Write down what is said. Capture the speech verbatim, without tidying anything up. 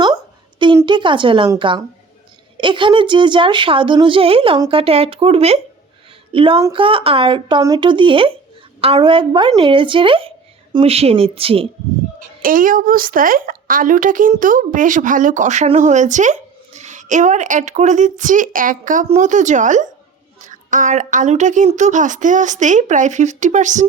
তিনটে কাঁচা লঙ্কা। এখানে যে যার স্বাদ অনুযায়ী লঙ্কাটা অ্যাড করবে। লঙ্কা আর টমেটো দিয়ে আরও একবার নেড়ে চেড়ে মিশিয়ে নিচ্ছি। এই অবস্থায় আলুটা কিন্তু বেশ ভালো কষানো হয়েছে। এবার অ্যাড করে দিচ্ছি এক কাপ মতো জল। আর আলুটা কিন্তু ভাজতে ভাজতেই প্রায় ফিফটি পার্সেন্ট।